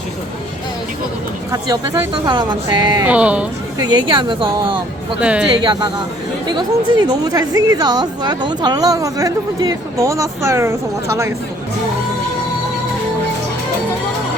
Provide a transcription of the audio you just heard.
같이 옆에 서 있던 사람한테 그 얘기하면서 막 굿즈 얘기하다가 이거 성진이 너무 잘생기지 않았어요? 너무 잘 나와가지고 핸드폰 뒤에 넣어놨어요 이러면서 막 자랑했어.